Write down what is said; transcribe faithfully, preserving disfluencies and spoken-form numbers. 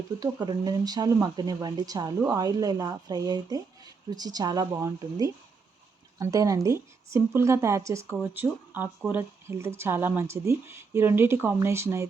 కలుపుతూ ఒక రెండు నిమిషాలు మగ్గనివ్వండి చాలు. ఆయిల్లో ఇలా ఫ్రై అయితే రుచి చాలా బాగుంటుంది. అంతేనండి, సింపుల్గా తయారు చేసుకోవచ్చు. ఆకుకూర హెల్త్కి చాలా మంచిది. ఈ రెండింటి కాంబినేషన్ అయితే.